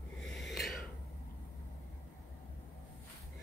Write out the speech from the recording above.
(no speech)